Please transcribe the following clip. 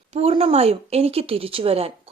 പൂർണ്ണമായും എനിക്ക് തിരിച്ചു വരാൻ.